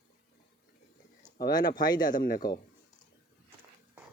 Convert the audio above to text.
હવે આના ફાયદા તમને કહું.